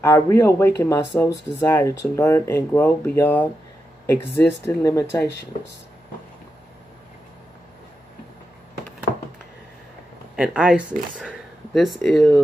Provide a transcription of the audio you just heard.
I reawaken my soul's desire to learn and grow beyond existing limitations. And Isis, this is